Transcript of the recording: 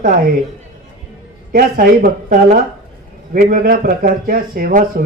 आहे, त्या साई भक्ताला वेगवेगळ्या प्रकारच्या सेवा सुविधा.